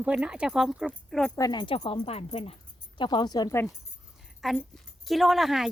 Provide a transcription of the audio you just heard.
เพิ่นเนาะเจ้าของรถเพิ่นน่ะเจ้าของบ้านเพิ่นน่ะเจ้าของสวนเพิ่น อันกิโลละ5